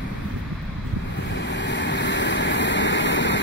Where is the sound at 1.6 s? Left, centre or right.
Left.